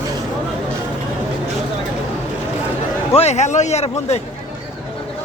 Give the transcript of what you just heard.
ওই হ্যালো ইয়ার ফোন দে।